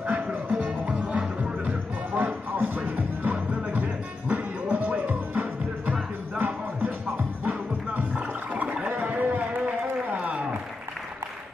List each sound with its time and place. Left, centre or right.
0.0 s music: right
1.7 s music: right
8.8 s a sound: right